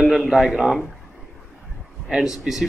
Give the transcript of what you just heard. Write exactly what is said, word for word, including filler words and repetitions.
General diagram and specific.